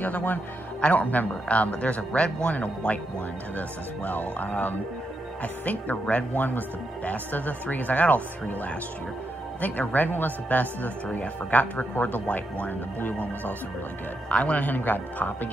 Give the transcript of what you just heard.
The other one? I don't remember, but there's a red one and a white one to this as well. I think the red one was the best of the three, because I got all three last year. I think the red one was the best of the three. I forgot to record the white one, and the blue one was also really good. I went ahead and grabbed Pop.